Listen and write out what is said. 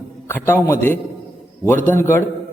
खटावमध्ये Vardhangad.